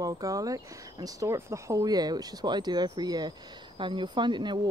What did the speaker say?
Wild garlic and store it for the whole year, which is what I do every year. And you'll find it near